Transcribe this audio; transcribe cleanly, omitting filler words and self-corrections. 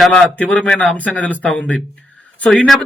చాలా తీవ్రమైన అంశంగా తెలుస్తా ఉంది. సో ఈ నేపథ్యంలో